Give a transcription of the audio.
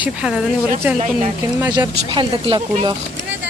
بحال هذا اللي وريته لكم، يمكن ما جابتش بحال داك la couleur.